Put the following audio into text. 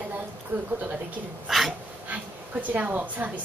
ただくことができるんですね。はい、こちらをサービス。